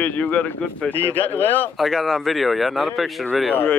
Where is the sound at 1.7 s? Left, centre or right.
Centre.